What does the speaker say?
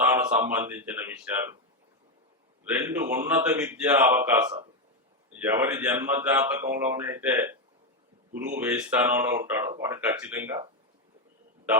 సంబంధించిన విషయాలు. రెండు, ఉన్నత విద్యా అవకాశాలు. ఎవరి జన్మ జాతకంలోనైతే గురువు 1000 స్థానంలో ఉంటాడో వాడు ఖచ్చితంగా.